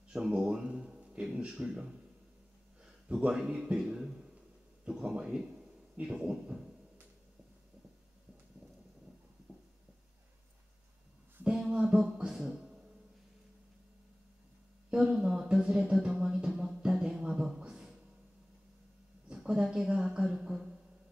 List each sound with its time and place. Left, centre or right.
0.1 s speech: centre
0.7 s music: centre
2.8 s a sound: centre
3.3 s speech: centre
11.4 s music: centre
14.9 s speech: centre
17.3 s a sound: centre
19.3 s a woman's voice: centre